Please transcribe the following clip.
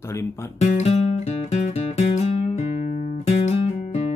Tali 4.